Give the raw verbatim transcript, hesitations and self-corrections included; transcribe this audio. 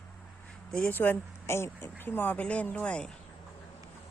เดี๋ยวจะชวนไอพี่มอไปเล่นด้วย